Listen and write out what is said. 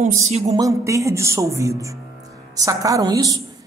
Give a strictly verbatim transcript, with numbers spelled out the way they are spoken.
Consigo manter dissolvidos. Sacaram isso?